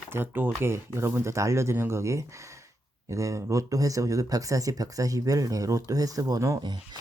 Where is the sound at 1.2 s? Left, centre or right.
Right.